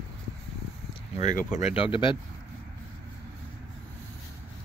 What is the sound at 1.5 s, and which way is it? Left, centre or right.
Speech, left.